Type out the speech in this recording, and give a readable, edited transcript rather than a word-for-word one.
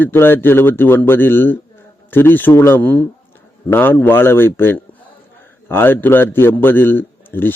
1979இல் திரிசூலம் நான் வாழ வைப்பேன். 1980இல்.